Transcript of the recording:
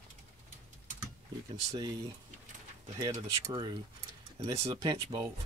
You can see the head of the screw, and this is a pinch bolt.